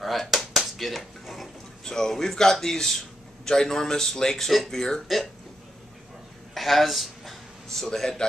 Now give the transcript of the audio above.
All right, let's get it. So we've got these ginormous lakes of beer. It has. So the head.